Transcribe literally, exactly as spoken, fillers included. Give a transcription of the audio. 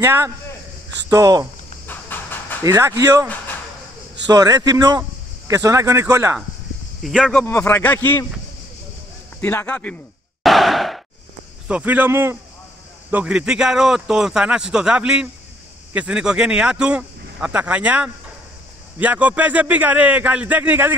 Στο Ηράκλειο, στο Ρέθυμνο και στον Άγιο Νικόλα. Γιώργο Παπαφραγκάκη, την αγάπη μου. Στο φίλο μου, τον Κρητίκαρο, τον Θανάση το Δαύλη και στην οικογένειά του, από τα Χανιά. Διακοπές δεν πήγα ρε καλλιτέχνη, γιατί